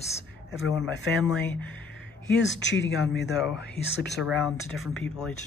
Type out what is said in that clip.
Everyone in my family. He is cheating on me, though. He sleeps around to different people each